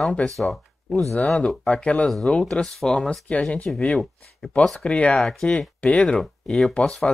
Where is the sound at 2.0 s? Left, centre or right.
Centre.